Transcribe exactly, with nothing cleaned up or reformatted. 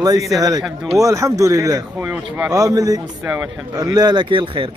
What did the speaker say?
الله يسهل عليك والحمد لله. خويا وتبارك الله المستوى الحمد لله. لا لا كاين الخير.